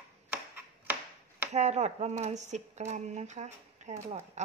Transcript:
แครอทประมาณ 10 กรัมนะคะ แครอท